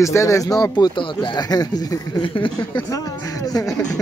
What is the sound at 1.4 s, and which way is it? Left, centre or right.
Speech, left.